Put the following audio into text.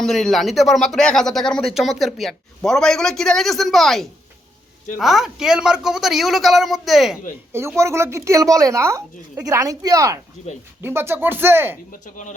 আলহামদুলিল্লাহ, নিতে পারো মাত্র 1000 টাকার মধ্যে চমৎকার পিয়ার। বড় ভাই, এগুলো কি দেখাইতেছেন ভাই? হ্যাঁ, টেল মার্ক কবুতর ইয়েলো কালারের মধ্যে। এই উপরগুলো কি টেল বলে না? এটা কি রানিং পিয়ার? জি ভাই। ডিম বাচ্চা করছে? ডিম বাচ্চা।